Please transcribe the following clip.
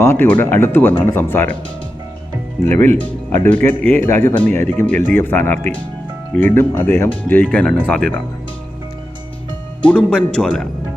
പാർട്ടിയോട് അടുത്തുവെന്നാണ് സംസാരം. നിലവിൽ advocate A രാജ തന്നെയായിരിക്കും LDF സ്ഥാനാർത്ഥി. വീണ്ടും അദ്ദേഹം ജയിക്കാനാണ് സാധ്യത. ഉടുമ്പൻചോല.